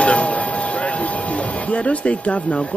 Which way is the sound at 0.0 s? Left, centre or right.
Left.